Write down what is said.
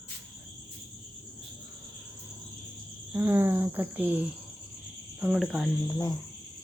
ആ കത്തി അങ്ങോട്ട് കാണുന്നുണ്ടല്ലേ.